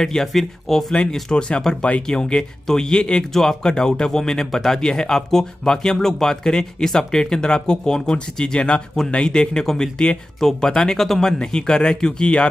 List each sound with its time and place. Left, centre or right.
0.0 s speech: centre
1.6 s speech: centre
3.3 s speech: centre
11.0 s speech: centre